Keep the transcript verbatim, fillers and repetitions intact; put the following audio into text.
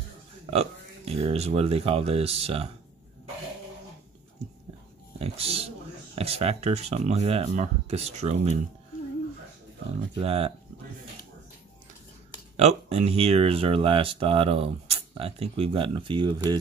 Oh, here's, what do they call this? Uh, X, X Factor, something like that. Marcus Stroman. Oh, look at that. Oh, and here's our last auto. I think we've gotten a few of his.